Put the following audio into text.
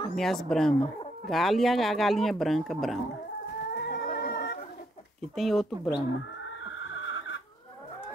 Minhas Brahma. Galo e a galinha branca Brahma. Aqui tem outro Brahma.